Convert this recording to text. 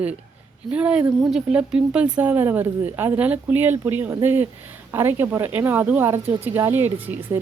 என்னடா இது மூஞ்சி ஃபுல்லாக பிம்பிள்ஸாக வேறு வருது. அதனால குளியல் பொடியை வந்து அரைக்க போகிறேன். ஏன்னா அதுவும் அரைச்சி வச்சு காலி ஆகிடுச்சி. சரி.